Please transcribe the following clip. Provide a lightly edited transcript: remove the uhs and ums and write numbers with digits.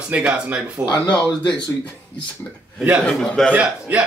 Snake Eyes the night before. I know, I was there. So you said that. Yes. He was better. Yes.